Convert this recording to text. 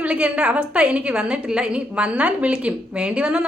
വിളിക്കേണ്ട അവസ്ഥ എനിക്ക് വന്നിട്ടില്ല. ഇനി വന്നാൽ വിളിക്കും, വേണ്ടി വന്നാൽ.